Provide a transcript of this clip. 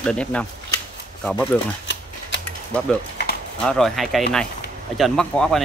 Đinh F5 còn bóp được nè, bóp được. Đó, rồi hai cây này ở trên mất con ốc anh.